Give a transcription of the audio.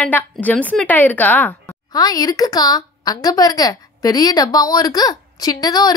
வேண்டாம், ஜெம்ஸ் மிட்டாய் இருக்கா? ஆ இருக்குக்கா, அங்க பாருங்க, பெரிய டப்பாவும் இருக்கு, சின்னதும்.